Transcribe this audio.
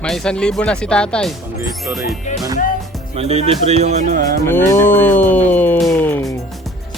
May 1,000 na si tatay. Pang Gatorade. Manlilibre yung ano ha, manlilibre yung Oh.